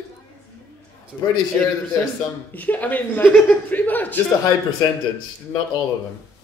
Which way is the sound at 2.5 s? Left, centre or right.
Left.